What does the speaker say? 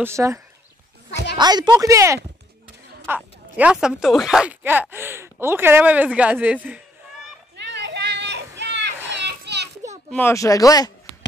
Ajde, pukni je! Ja sam tu. Luka, nemoj me zgaziti. Može, gle.